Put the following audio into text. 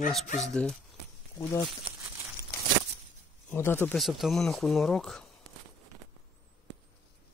Am spus de o dată pe săptămână cu noroc.